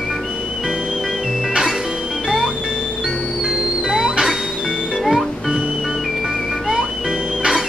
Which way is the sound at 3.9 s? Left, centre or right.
Right.